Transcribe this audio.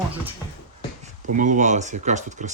Помилувалися, яка ж тут краса.